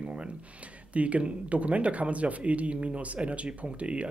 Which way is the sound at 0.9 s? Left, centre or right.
Right.